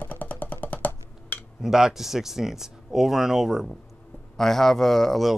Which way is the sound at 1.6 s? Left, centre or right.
Centre.